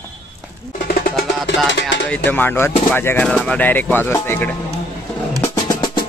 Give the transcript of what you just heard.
चला, आता आम्ही आलो इथं मांडवात बाजा करायला. आम्हाला डायरेक्ट वाजवायचं इकडे.